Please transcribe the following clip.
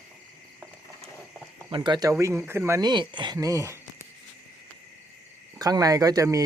มันก็จะวิ่งขึ้นมานี่ นี่ ข้างในก็จะมี